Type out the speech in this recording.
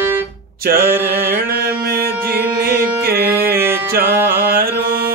चरण में जिनके चारों।